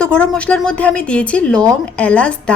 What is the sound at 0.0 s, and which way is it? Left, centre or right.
A woman's voice, centre.